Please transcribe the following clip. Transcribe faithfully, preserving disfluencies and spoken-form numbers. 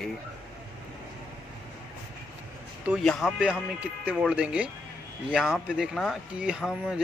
तो यहाँ पे हम कितने वोल्ट देंगे, यहाँ पे देखना कि हम।